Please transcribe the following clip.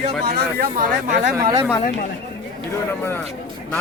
ಇದು ನಮ್ಮ.